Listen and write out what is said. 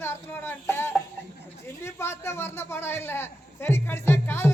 அர்த்தனோடான்ட்டு Jimmy பார்த்த வர்ண படம் இல்லை. சரி, கடைசியா காதல்.